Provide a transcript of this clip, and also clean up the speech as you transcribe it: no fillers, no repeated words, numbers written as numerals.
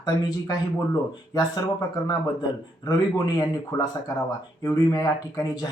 आता मी जी काही बोललो या सर्व प्रकरणाबद्दल रवी गोणे यांनी खुलासा करावा एवढी मी या ठिकाणी.